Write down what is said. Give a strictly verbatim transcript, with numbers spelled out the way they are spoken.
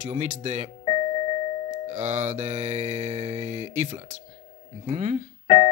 You omit the uh, the E flat. Mm-hmm.